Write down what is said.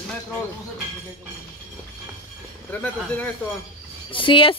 Metros. 3 metros tiene esto. Sí, es.